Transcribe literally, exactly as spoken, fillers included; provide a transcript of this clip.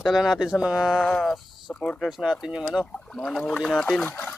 Tala natin sa mga supporters natin yung ano, mga nahuli natin.